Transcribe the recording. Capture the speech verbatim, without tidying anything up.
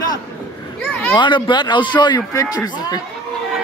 Wanna bet? I'll show you pictures of it.